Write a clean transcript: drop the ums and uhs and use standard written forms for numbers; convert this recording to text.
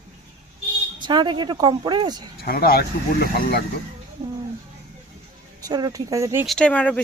ছানাটা কি একটু কম পড়ে গেছে? ছানাটা আরেকটু পড়লে ভালো লাগতো। চলো ঠিক আছে, নেক্সট টাইম আরো।